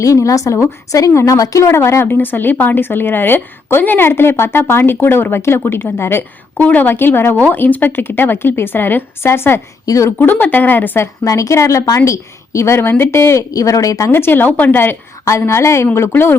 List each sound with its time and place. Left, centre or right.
0.0 s a woman's voice: left
2.1 s speech: left
9.8 s a woman's voice: left
10.2 s speech: left
11.2 s a woman's voice: left
13.5 s a woman's voice: left
14.1 s speech: left
15.2 s speech: left